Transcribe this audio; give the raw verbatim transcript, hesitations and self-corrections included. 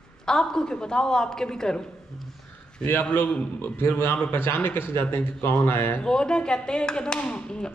आपको क्यों पता, वो आपके भी करो। ये आप लोग फिर यहाँ पे पहचाने कैसे जाते हैं कि कौन आया है? वो ना कहते हैं कि ना।